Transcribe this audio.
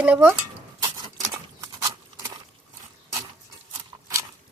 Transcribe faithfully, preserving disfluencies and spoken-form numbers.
নেব।